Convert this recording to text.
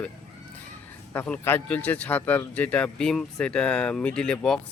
তখন কাজ চলছে, ছাতার যেটা বিম সেটা মিডিলে বক্স।